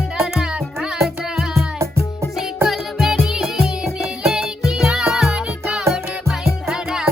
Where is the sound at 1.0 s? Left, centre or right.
Right.